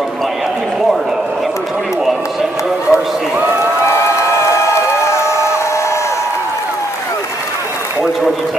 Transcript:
From Miami, Florida, number 21, Sandra Garcia. For Georgia Tech,